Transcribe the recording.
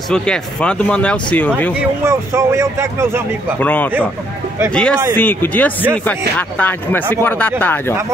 Que é fã do Manuel Silva, viu? Aqui um eu sou eu trago meus amigos lá. Pronto, ó. Dia 5, dia 5 à tarde, começa 5 horas da tarde, ó.